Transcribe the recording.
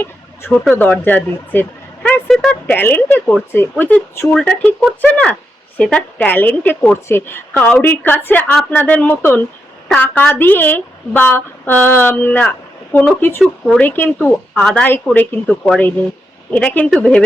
ছোট দরজা দিচ্ছেন। হ্যাঁ, সে তার ট্যালেন্টে করছে। ওই যে চুলটা ঠিক করছে না, সে তার ট্যালেন্টে করছে। কাউরির কাছে আপনাদের মতন টাকা দিয়ে বা কোনো কিছু করে কিন্তু আদায় করে কিন্তু করেনি, এটা কিন্তু ভেবে।